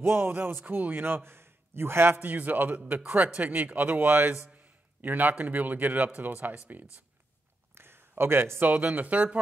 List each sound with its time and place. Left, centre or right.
0.0 s a man's voice: right
2.1 s a man's voice: right
7.7 s a sound: right
8.2 s speech: right